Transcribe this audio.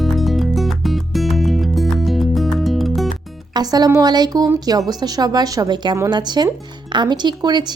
আসসালামু আলাইকুম, কি অবস্থা সবার? সবাই কেমন আছেন? আমি ঠিক করেছি।